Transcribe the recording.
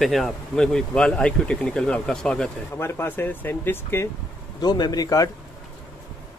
हैं आप, मैं हूं इकबाल, IQ technical में आपका स्वागत है। हमारे पास है सैनडिस्क के दो मेमोरी कार्ड।